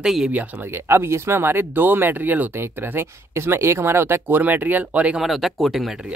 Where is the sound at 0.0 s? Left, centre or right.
Centre.